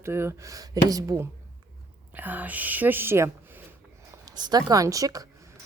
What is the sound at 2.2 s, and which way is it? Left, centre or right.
Speech, right.